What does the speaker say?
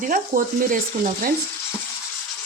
కొద్దిగా కొత్తిమీర వేసుకుందాం ఫ్రెండ్స్.